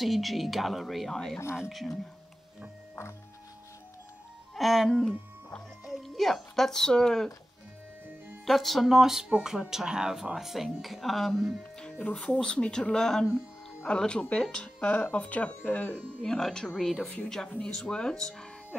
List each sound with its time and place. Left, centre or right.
0.0 s speech: centre
4.6 s speech: centre
4.8 s speech: centre
8.5 s speech: centre
11.8 s speech: left
16.3 s speech: centre